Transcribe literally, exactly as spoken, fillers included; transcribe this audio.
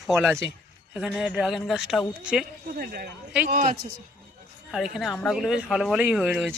ফল আছে। এখানে ড্রাগন গাছটা উঠছে। এই তো। আচ্ছা আচ্ছা। আর এখানে আমড়াগুলো বেশ ভালো ভালোই হয়ে রয়েছে।